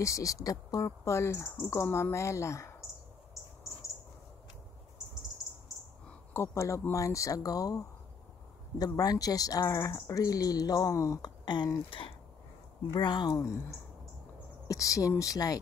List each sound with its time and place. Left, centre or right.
0.0 s speech: left
6.3 s speech: left
11.2 s speech: left
12.9 s speech: left
13.4 s speech: left